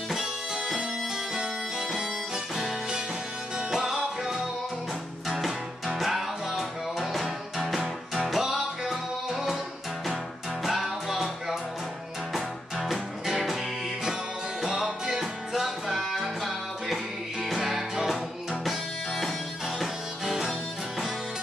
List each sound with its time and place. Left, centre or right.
0.1 s music: centre
3.7 s music: centre
5.9 s music: centre
8.4 s music: centre
10.6 s music: centre
14.6 s music: centre
18.6 s music: centre